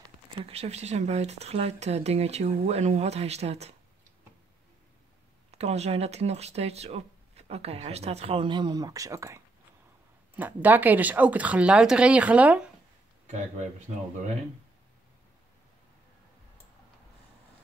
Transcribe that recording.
Kijk eens eventjes aan buiten het geluid dingetje, hoe en hoe hard hij staat. Het kan zijn dat hij nog steeds op... Oké, hij staat gewoon helemaal max. Oké. Nou, daar kun je dus ook het geluid regelen. Kijken we even snel doorheen.